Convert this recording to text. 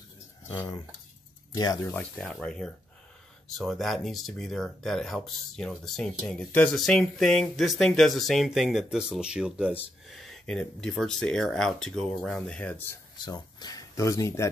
Yeah, they're like that right here. So that needs to be there. That it helps, you know, the same thing. It does the same thing. This thing does the same thing that this little shield does. And it diverts the air out to go around the heads. So that